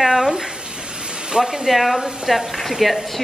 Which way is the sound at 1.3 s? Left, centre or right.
Right.